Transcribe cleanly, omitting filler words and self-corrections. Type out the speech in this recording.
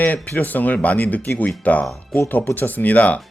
필요성을 많이 느끼고 있다고 덧붙였습니다.